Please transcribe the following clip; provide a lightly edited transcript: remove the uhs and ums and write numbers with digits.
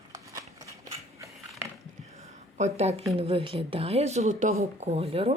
Отак він виглядає, золотого кольору.